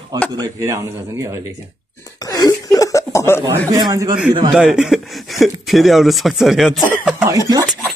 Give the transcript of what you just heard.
अर्को दाइ फेरि आउन सक्छन् कि अहिले। घर मान्छे कति दाइ फेरि आउनु सक्छ अरे। होइन।